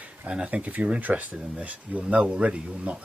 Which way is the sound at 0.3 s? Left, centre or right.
Right.